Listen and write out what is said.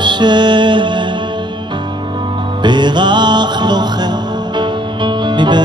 השם ברך לוחם.